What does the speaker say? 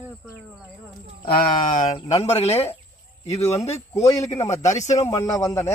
நண்பர்களே, இது வந்து கோயிலுக்கு நம்ம தரிசனம் பண்ண வந்த.